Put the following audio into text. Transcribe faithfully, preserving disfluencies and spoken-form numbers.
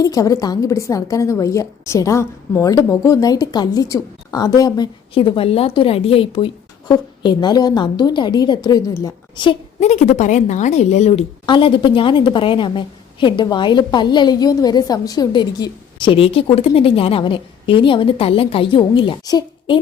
എനിക്കവരെ താങ്ങി പിടിച്ച് നടക്കാനൊന്നും വയ്യ. ചേടാ, മോളുടെ മുഖം ഒന്നായിട്ട് കല്ലിച്ചു. അതെ അമ്മ, ഇത് വല്ലാത്തൊരു അടിയായിപ്പോയി. ഹോ, എന്നാലും ആ നന്ദുവിന്റെ അടിയുടെ അത്രയൊന്നുമില്ല. ഷേ, നിനക്കിത് പറയാൻ നാണമില്ലല്ലോടി. അല്ലാതിപ്പോ ഞാൻ എന്ത് പറയാനാ അമ്മേ? എന്റെ വായിൽ പല്ലളിയോന്ന് വരെ സംശയമുണ്ട് എനിക്ക്. ശരിയാക്കി കൊടുക്കുന്നുണ്ട് ഞാൻ അവനെ. ഇനി അവന് തല്ലാൻ കയ്യോങ്ങില്ല. ഷേ.